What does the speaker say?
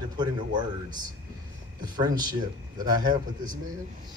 To put into words the friendship that I have with this man.